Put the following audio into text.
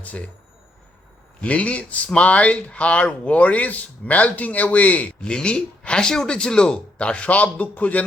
Lily smiled, her worries melting away. Lily হেসে উঠেছিল, তার সব দুঃখ যেন।